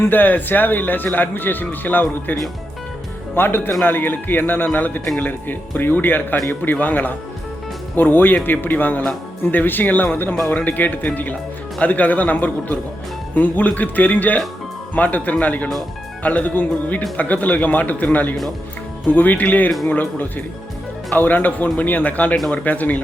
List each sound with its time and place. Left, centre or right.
0.0 s a man's voice: left